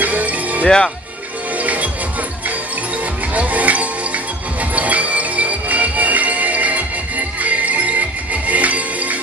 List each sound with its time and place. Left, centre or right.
0.0 s music: right
0.7 s speech: centre
1.6 s music: right
3.3 s music: right